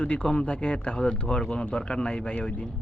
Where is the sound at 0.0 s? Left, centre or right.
Left.